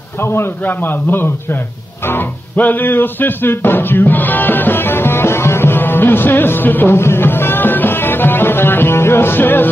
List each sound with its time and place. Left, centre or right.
0.2 s a man's voice: left
2.0 s music: left